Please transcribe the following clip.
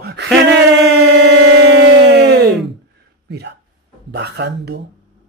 Generen. Mira, bajando.